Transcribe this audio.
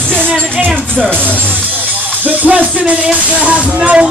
And answer. The question and answer has no